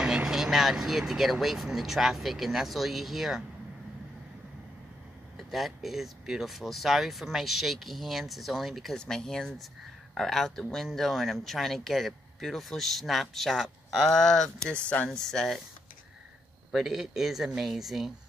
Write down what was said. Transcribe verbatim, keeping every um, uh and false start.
I came out here to get away from the traffic, and that's all you hear. But that is beautiful. Sorry for my shaky hands. It's only because my hands are out the window and I'm trying to get a beautiful snapshot of this sunset. But it is amazing.